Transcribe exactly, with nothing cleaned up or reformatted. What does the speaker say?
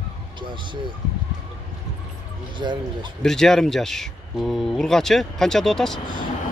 Жашы бир жарым жаш. Бир жарым жаш. Ургачы канча деп атасыз?